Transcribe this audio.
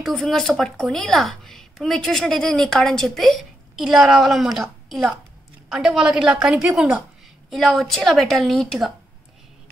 Two ఫింగర్స్తో పట్టుకొని ఇలా ఇప్పుడు మీరు చూసినట్టయితే నీ కార్డ్ అని చెప్పి ఇలా రావాలన్నమాట. ఇలా అంటే వాళ్ళకి ఇలా కనిపించకుండా ఇలా వచ్చి ఇలా పెట్టాలి నీట్గా.